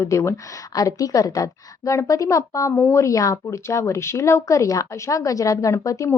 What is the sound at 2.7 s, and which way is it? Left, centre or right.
A woman's voice, left.